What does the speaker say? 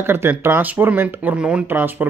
करते हैं, ट्रांसफॉर्मेंट और नॉन ट्रांसफॉर्मेंट।